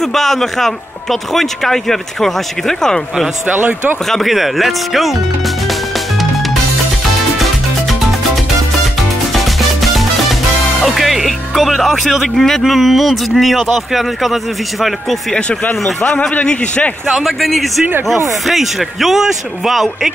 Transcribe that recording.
Baan, we gaan een plattegrondje kijken. We hebben het gewoon hartstikke druk gewoon. Maar dat is wel leuk, toch? We gaan beginnen. Let's go! Oké, ik kom erachter dat ik net mijn mond niet had afgedaan. Ik had net een vieze vuile koffie en chocolade in de mond. Waarom heb je dat niet gezegd? Ja, omdat ik dat niet gezien heb, jongen. Vreselijk. Jongens, wauw. Ik